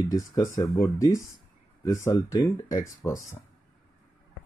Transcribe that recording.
Discuss about this resultant expression.